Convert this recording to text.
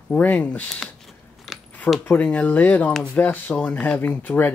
Rings for putting a lid on a vessel and having threaded.